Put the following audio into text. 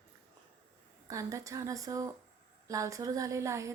कांदा छान असं लालसर झालेला आहे.